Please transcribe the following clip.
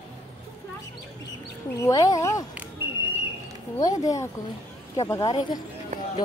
Where they are going? क्या भगा रहे क्या?